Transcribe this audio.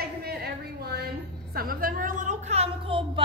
Segment, everyone. Some of them are a little comical, but.